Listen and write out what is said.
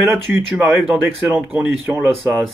Mais là, tu m'arrives dans d'excellentes conditions. Là, ça,